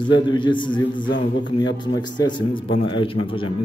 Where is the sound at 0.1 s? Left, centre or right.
Centre.